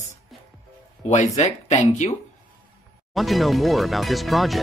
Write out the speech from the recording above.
Vizag, thank you. Want to know more about this project?